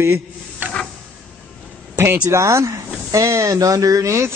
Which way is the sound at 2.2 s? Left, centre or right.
Right.